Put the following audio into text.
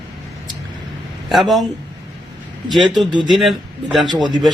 এবং যেহেতু দুদিনের বিধানসভা অধিবেশন।